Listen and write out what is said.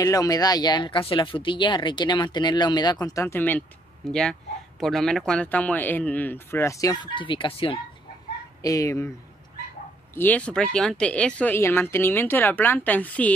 La humedad, ya en el caso de la frutilla, requiere mantener la humedad constantemente, ya, por lo menos cuando estamos en floración, fructificación. Y eso, prácticamente eso, y el mantenimiento de la planta en sí.